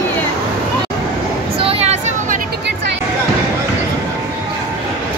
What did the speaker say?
सो यहाँ से वो हमारी टिकट्स आई।